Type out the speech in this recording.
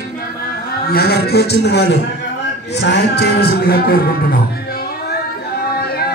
ఎవరు తోచింది వాళ్ళు సాయం చేయవలసిందిగా కోరుకుంటున్నాం.